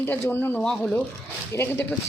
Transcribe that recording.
জন্য নেওয়া হলো, এটা কিন্তু একটা।